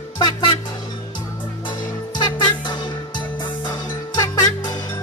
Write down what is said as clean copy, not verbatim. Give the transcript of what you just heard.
Quack, quack. Quack, quack. Quack, quack.